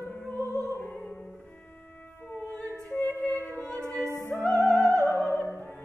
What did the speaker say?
Growing, for taking what is sown.